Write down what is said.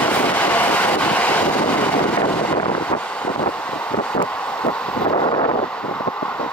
(no speech)